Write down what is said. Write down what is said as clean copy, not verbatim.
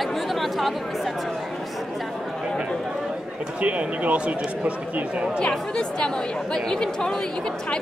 I glue them on top of the sensor layers. Exactly. Okay. But the key, and you can also just push the keys in. Yeah, for this demo, yeah. But you can totally, you could type.